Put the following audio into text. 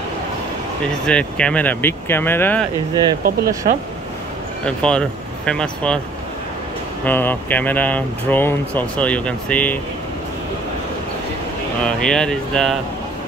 This is a camera, Big Camera is a popular shop for famous for camera, drones also you can see. Here is the